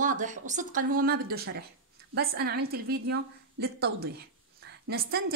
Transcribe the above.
واضح، وصدقا هو ما بده شرح، بس أنا عملت الفيديو للتوضيح. نستنتج.